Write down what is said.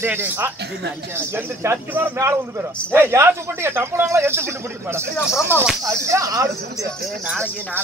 எந்த சத்தியமான மேல வந்து போயிடும். ஏய் யாச்சு பண்ணிட்டு சம்பளம் எடுத்து பண்ணி பிடிக்கும் மேடம். பிரம்மாவா? அடியா ஆடு புண்டியா. நாளைக்கு.